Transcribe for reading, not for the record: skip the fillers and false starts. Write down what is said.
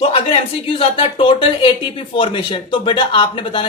तो अगर एमसीक्यूज आता है total ATP formation, तो बेटा आपने बताना।